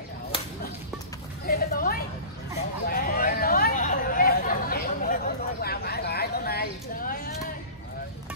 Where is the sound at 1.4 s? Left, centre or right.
Left.